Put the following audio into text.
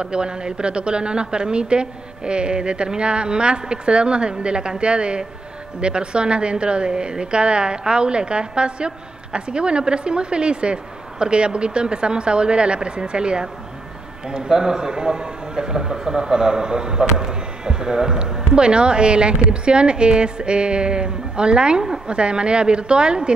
Porque bueno, el protocolo no nos permite determinar más excedernos de la cantidad de personas dentro de cada aula, de cada espacio. Así que bueno, pero sí muy felices, porque de a poquito empezamos a volver a la presencialidad. Comentanos cómo tienen que hacer las personas para poder ser parte de estos talleres de danza. Bueno, la inscripción es online, o sea, de manera virtual.